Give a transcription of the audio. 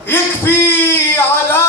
يكفي.